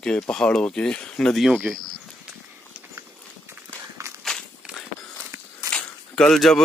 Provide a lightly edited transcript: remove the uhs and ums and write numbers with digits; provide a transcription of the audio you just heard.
के, पहाड़ों के, नदियों के। कल जब